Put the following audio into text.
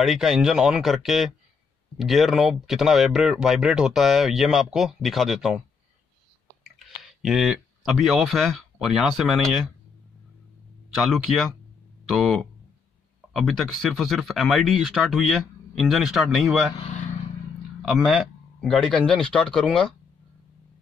गाड़ी का engine on करके गियर नॉब कितना वाइब्रेट होता है ये मैं आपको दिखा देता हूँ। ये अभी ऑफ है और यहाँ से मैंने ये चालू किया तो अभी तक सिर्फ और सिर्फ MID start हुई है, इंजन स्टार्ट नहीं हुआ है। अब मैं गाड़ी का इंजन स्टार्ट करूँगा।